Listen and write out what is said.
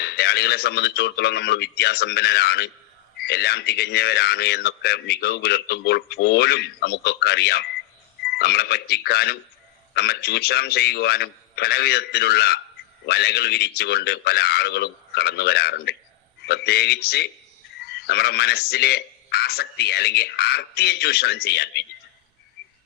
മലയാളികളെ സംബന്ധിച്ചിടത്തോളം നമ്മൾ വിദ്യാസമ്പന്നരാണ്, എല്ലാം തികഞ്ഞവരാണ് എന്നൊക്കെ മികവ് പുലർത്തുമ്പോൾ പോലും നമുക്കൊക്കെ അറിയാം, നമ്മളെ പറ്റിക്കാനും നമ്മെ ചൂഷണം ചെയ്യുവാനും പല വിധത്തിലുള്ള വലകൾ വിരിച്ചുകൊണ്ട് പല ആളുകളും കടന്നു വരാറുണ്ട്. പ്രത്യേകിച്ച് നമ്മുടെ മനസ്സിലെ ആസക്തി അല്ലെങ്കിൽ ആർത്തിയെ ചൂഷണം ചെയ്യാൻ വേണ്ടി.